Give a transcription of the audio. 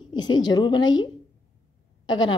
इसे ज़रूर बनाइए। अगर आप।